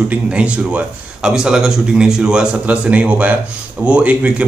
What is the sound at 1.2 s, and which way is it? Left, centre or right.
Speech, centre.